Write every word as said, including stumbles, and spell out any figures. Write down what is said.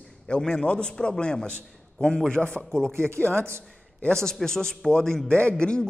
É o menor dos problemas. Como eu já coloquei aqui antes, essas pessoas podem degringolar.